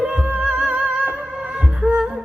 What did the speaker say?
รัก